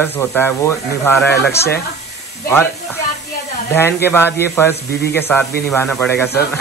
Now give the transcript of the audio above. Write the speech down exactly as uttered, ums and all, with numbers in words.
होता है वो निभा रहा है लक्ष्य, और बहन के बाद ये फर्ज बीवी के साथ भी निभाना पड़ेगा सर।